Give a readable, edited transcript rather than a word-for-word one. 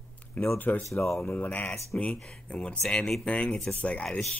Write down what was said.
No choice at all. No one asked me. No one said anything. It's just like I just